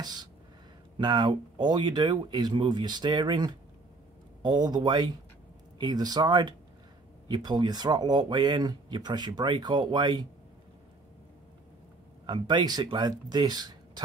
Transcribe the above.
S. Now all you do is move your steering all the way either side, you pull your throttle all the way in, you press your brake all the way, and basically this